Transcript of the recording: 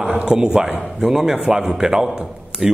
Como vai? Meu nome é Flávio Peralta e